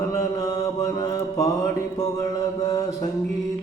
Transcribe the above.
ಕಮಲನಾಭನ ಪಾಡಿ ಪೊಗಳದ ಸಂಗೀತ.